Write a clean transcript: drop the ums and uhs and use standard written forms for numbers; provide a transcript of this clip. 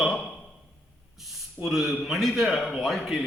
ஒரு மனித வாழ்க்கையில.